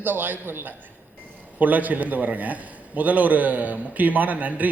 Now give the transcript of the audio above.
எந்த வாய்ப்பும் இல்லை. பொள்ளாச்சியிலேருந்து வர்றேங்க. முதல்ல ஒரு முக்கியமான நன்றி.